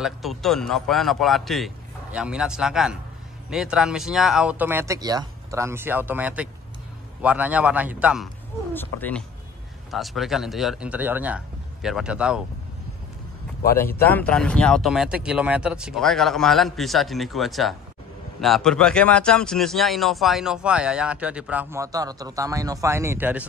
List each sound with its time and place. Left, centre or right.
0.0 s speech: centre
13.7 s speech: centre